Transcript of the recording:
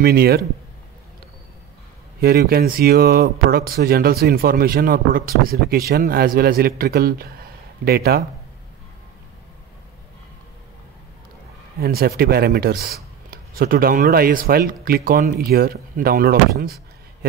Lumenier. Here you can see a products general information or product specification as well as electrical data and safety parameters. So to download IS file, click on here download options.